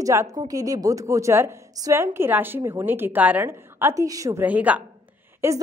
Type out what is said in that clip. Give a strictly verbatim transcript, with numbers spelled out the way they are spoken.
जातकों के लिए बुध गोचर स्वयं की राशि में होने के कारण अति शुभ रहेगा। इस।